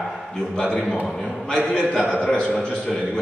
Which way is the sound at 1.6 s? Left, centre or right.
Left.